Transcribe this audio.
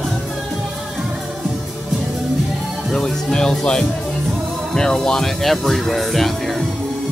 Really smells like marijuana everywhere down here.